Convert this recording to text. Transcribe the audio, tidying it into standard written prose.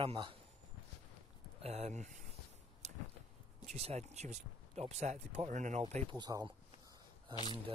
Grandma, she said she was upset they put her in an old people's home, and